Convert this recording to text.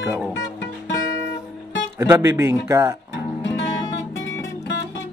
Oh. Ito bibingka.